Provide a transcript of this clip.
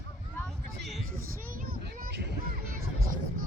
Шию.